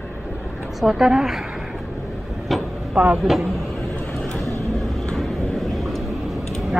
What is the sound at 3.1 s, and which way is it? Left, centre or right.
Speech, centre.